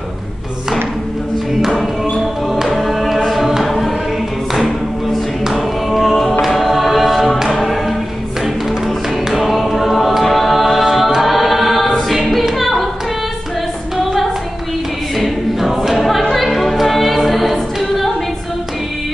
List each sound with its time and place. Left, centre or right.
1.5 s music: centre
2.4 s music: centre
3.3 s chant: centre
5.5 s choir: centre
8.4 s music: centre
10.2 s a capella: centre
11.2 s choir: centre
12.5 s a sound: centre
15.1 s choir: centre
16.8 s a capella: centre